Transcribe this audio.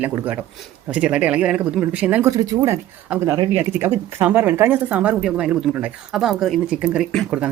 എല്ലാം കൊടുക്കുക കേട്ടോ. പക്ഷേ ചെറുതായിട്ട് ഇളകി വരാനൊക്കെ ബുദ്ധിമുട്ടുണ്ട്. പക്ഷേ എന്നാലും കുറച്ചുകൂടി ചൂടാക്കി അവർക്ക് റെഡിയാക്കി ചിക്കൻ, അവർക്ക് സാമ്പാർ വേണം. കഴിഞ്ഞ ദിവസം സാമ്പാർ കൂട്ടി അവർക്ക് ഭയങ്കര ബുദ്ധിമുട്ടുണ്ടായി. അപ്പോൾ അവർക്ക് ഇന്ന് ചിക്കൻ കറി കൊടുക്കാൻ.